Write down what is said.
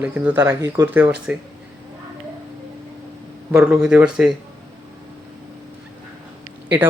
কিন্তু তারা কি করতে পারছে? বড়লোক হইতে পারছে? এটা।